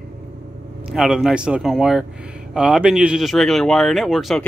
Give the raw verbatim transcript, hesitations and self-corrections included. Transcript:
Out of the nice silicone wire. Uh, I've been using just regular wire and it works okay.